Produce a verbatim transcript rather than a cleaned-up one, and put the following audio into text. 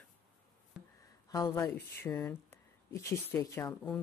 Halva üçün iki stəkan un.